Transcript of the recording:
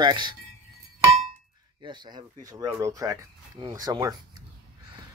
Tracks. Yes, I have a piece of railroad track somewhere.